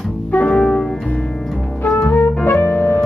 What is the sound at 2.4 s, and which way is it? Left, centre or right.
Music, left.